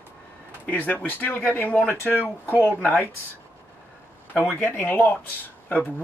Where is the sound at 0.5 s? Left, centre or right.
Left.